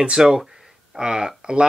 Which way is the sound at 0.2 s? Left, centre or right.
Right.